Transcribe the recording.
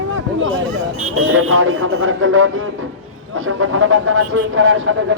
Referee Khandakar Abdul Latif, অসংখ্য ধন্যবাদ জানাচ্ছি এই খেলার সাথে।